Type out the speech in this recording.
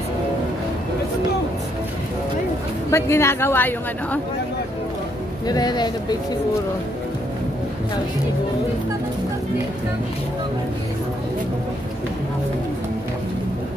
Ba't ginagawa yung ano? Nire-renovate siguro. Siguro.